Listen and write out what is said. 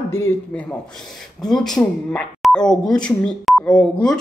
Direito, meu irmão. Glúteo, o glúteo, o glúteo.